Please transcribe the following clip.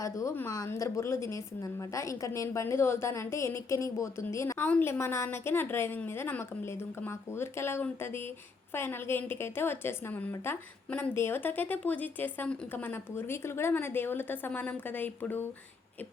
కాదు, మా అందరి బుర్రలు తినేసింది అనమాట. ఇంకా నేను బండి తోలుతానంటే వెనక్కి పోతుంది. అవునులే, మా నాన్నకే నా డ్రైవింగ్ మీద నమ్మకం లేదు, ఇంకా మా కూతురికి ఎలాగ ఉంటుంది. ఫైనల్గా ఇంటికైతే వచ్చేసినాం అనమాట. మనం దేవతకైతే పూజ ఇచ్చేసాం, ఇంకా మన పూర్వీకులు కూడా మన దేవుళ్ళతో సమానం కదా ఇప్పుడు.